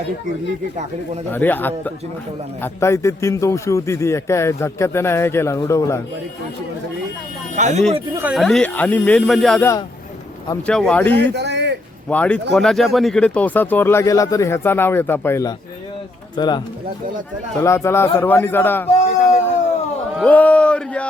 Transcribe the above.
किरली की काकडी कोणाच्या अरे आता इथे तीन तवशी होती, ती एका झटक्यात त्यांना हे केला, उडवला. बारीक तुळशी पण सगळी. आणि मेन म्हणजे आता आमच्या वाडीत कोणाच्या पण इकडे तोसा चोरला गेला तर ह्याचा नाव येता पहिला. चला चला चला, सर्वांनी चढा. मोरया.